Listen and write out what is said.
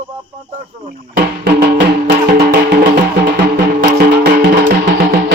বাপ মার দর্শন।